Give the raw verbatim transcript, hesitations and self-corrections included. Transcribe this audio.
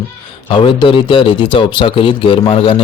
अवैधरित्या रेतीचा उपसा करीत गैरमार्गाने.